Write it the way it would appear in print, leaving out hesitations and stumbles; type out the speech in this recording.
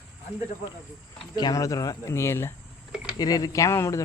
அந்த டப்பா தான். கேமரா தொடர நீ இல்லை, இரு இரு, கேமரா மட்டும்.